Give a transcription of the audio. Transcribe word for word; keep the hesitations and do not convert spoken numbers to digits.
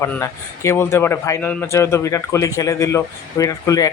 না। কে বলতে পারে, ফাইনাল ম্যাচে হয়তো বিরাট কোহলি খেলে দিল, বিরাট কোহলি।